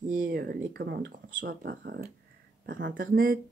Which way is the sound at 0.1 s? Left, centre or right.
Right.